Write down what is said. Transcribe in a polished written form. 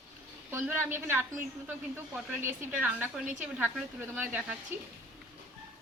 বন্ধুরা, আমি এখানে 8 মিনিট মতো কিন্তু পটলের রেসিপিটা রান্না করে নিয়েছি। এবার ঢাকনা তুলে তোমাদের দেখাচ্ছি।